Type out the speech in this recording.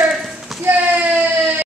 Yay!